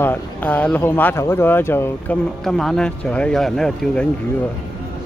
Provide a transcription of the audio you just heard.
6號碼頭嗰度咧，就今晚咧就係有人喺度釣緊魚喎。